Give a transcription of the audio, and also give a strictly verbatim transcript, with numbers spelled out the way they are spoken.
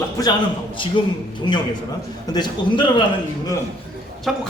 나쁘지 않은 방법. 지금 경영에서는. 근데 자꾸 흔들어라는 이유는 자꾸.